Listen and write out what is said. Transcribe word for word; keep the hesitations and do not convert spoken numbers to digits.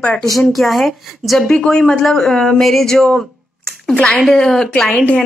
Partition किया है। जब भी कोई मतलब आ, मेरे जो क्लाइंट क्लाइंट है।